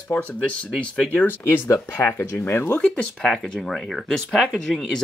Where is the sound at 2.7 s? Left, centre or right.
Centre.